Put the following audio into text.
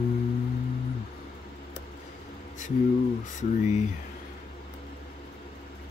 2, 3.